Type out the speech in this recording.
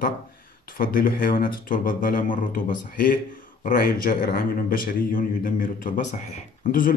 خطأ. تفضل حيوانات التربة الظلام والرطوبة، صحيح. الرعي الجائر عامل بشري يدمر التربة، صحيح. ندوزو.